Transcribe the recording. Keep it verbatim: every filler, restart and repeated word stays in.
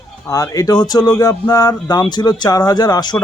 আর এটা হচ্ছে লোকে আপনার দাম ছিল চার হাজার আটশো।